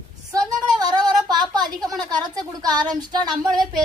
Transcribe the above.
சொந்தங்களே, வர வர பாப்பா அதிகமான கரைச்ச கொடுக்க ஆரம்பிச்சிட்டா. நம்மளுமே.